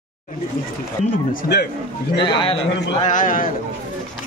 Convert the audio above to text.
আয়।